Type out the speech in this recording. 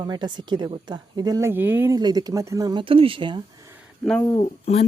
Tomato ಸಿಕ್ಕಿದೆ ಗೊತ್ತಾ? ಇದೆಲ್ಲ ಏನಿಲ್ಲ ಇದಕ್ಕೆ. ಮತ್ತು ಮತ್ತೊಂದು ವಿಷಯ, ನಾವು ಮನೆ.